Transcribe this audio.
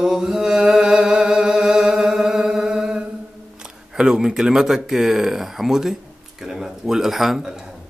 حلو. من كلماتك حمودي؟ كلمات والألحان؟ ألحان.